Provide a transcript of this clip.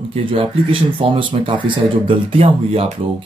के जो application form है उसमें काफ़ी सारी जो गलतियां हुई है आप लोगों की।